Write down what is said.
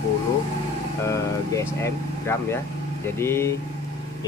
GSM gram ya. Jadi.